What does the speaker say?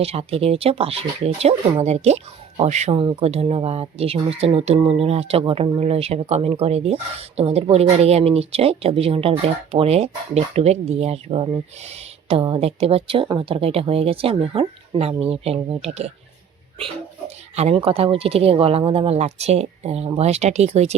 সাথে রয়েছো, পাশে রয়েছো, তোমাদেরকে অসংখ্য ধন্যবাদ। যে সমস্ত নতুন বন্ধুরা আসছো, গঠনমূলক হিসাবে কমেন্ট করে দিও। তোমাদের পরিবারে গিয়ে আমি নিশ্চয়ই 24 ঘন্টার ব্যাগ পরে back to back দিয়ে আসবো আমি। তো দেখতে পাচ্ছ আমার তরকারিটা হয়ে গেছে, আমি এখন নামিয়ে ফেলবো এটাকে। আর আমি কথা বলছি ঠিক গলা মধ্যে আমার লাগছে, ভয়েসটা ঠিক হয়েছে।